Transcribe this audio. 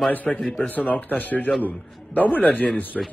Mais para aquele personal que está cheio de aluno. Dá uma olhadinha nisso aqui.